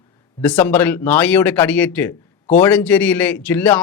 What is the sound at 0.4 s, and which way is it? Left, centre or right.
A man's voice, centre.